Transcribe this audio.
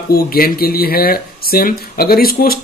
आपको गेम के लिए है सेम। अगर इसको